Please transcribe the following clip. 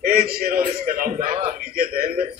एक शेर और इस कलाम का है, लीजिए ज़हन में।